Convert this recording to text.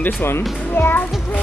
This one? Yeah.